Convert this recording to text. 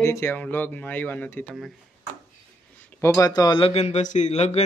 નીચે હું લોગમાં આવ્યા નથી તમે. પપ્પા તો લગ્ન પછી લગ્ન.